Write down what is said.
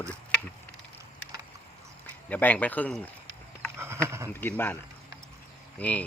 เดี๋ยวแบ่งไปครึ่งนึงอะ มันไปกินบ้านอ่ะ นี่